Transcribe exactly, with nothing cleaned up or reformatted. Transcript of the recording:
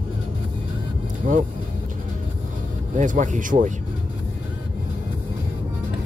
Well, there's Wacky Troy.